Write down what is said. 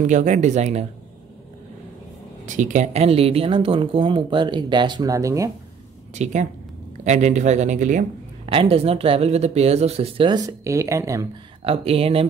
क्या हो गया? डिज़ाइनर, ठीक है। एंड लेडी है ना, तो उनको हम ऊपर एक डैश बना देंगे, ठीक है, आइडेंटिफाई करने के लिए। And does not travel with the pairs of sisters A and M. अब A and M.